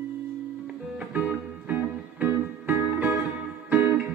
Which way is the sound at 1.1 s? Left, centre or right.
Right.